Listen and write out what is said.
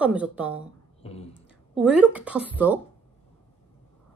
까매졌다. 왜 이렇게 탔어?